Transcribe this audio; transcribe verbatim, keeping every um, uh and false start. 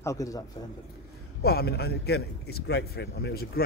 How good is that for him? Well, I mean, again, it's great for him. I mean, it was a great.